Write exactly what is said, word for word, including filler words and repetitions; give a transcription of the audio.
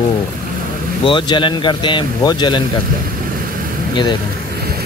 बहुत जलन करते हैं, बहुत जलन करते हैं। ये देखें।